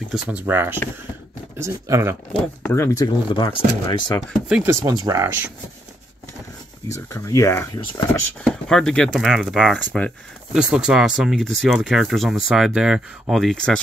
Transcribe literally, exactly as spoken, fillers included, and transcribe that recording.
Think this one's Rash. Is it? I don't know. Well, we're going to be taking a look at the box anyway, so I think this one's Rash. These are kind of, yeah, here's Rash. Hard to get them out of the box, but this looks awesome. You get to see all the characters on the side there, all the accessories.